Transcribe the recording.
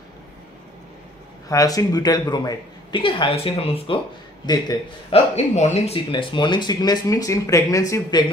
Hyoscine butyl bromide, ठीक है, hyoscine हम उसको देते हैं। अब in morning sickness, morning sickness means in pregnancy.